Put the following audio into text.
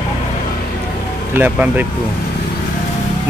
8.000.